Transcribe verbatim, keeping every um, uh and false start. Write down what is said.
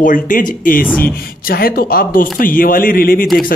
Voltage AC. चाहे तो आप दोस्तों ये वाली रिले भी देख सकते।